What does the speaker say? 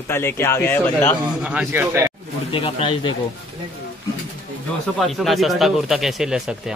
कुर्ता लेके आ गया है बंदा। कुर्ते का प्राइस देखो, 200 500। इतना सस्ता कुर्ता कैसे ले सकते हैं?